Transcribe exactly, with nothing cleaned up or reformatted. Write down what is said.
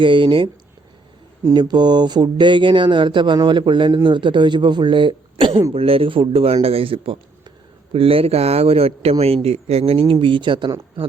കഴിഞ്ഞ് ഇനിയിപ്പോൾ ഫുഡ് കഴിക്കാൻ ഞാൻ നേരത്തെ പറഞ്ഞ പോലെ പിള്ളേരെ നിർത്തിട്ട് ചോദിച്ചപ്പോൾ പിള്ളേർ പിള്ളേർക്ക് ഫുഡ് വേണ്ട ഗൈസ്. ഇപ്പോൾ പിള്ളേർക്ക് ആകെ ഒരു ഒറ്റ മൈൻഡ്, എങ്ങനെയെങ്കിലും ബീച്ച് എത്തണം.